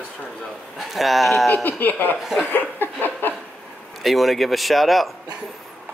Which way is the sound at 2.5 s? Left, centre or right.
Left.